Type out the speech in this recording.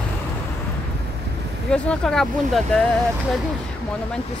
E o zonă care abundă de clădiri, monument.